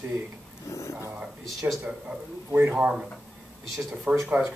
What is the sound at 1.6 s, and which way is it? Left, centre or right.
Speech, right.